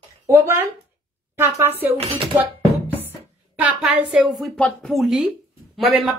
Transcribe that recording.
Ou konprann? Papa se ouvri pòt, oups. Papa l se ouvri pòt pou li. Mwen menm m ap.